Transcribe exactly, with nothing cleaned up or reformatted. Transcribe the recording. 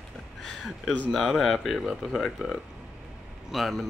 Is not happy about the fact that I'm in.